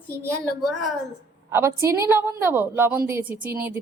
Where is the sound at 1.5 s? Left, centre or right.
Centre.